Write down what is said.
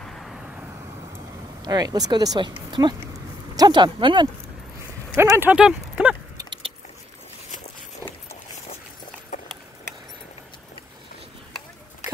All right, let's go this way. Come on. Tom Tom, run, run. Run, run, Tom Tom. Come on.